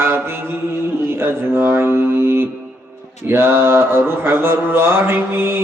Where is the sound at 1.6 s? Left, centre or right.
Right.